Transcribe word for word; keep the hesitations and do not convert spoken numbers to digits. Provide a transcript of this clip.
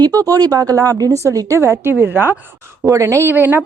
இப்போ போடி பார்க்கலாம் அப்படின்னு சொல்லிட்டு விரட்டி விடுறான். உடனே இவ என்ன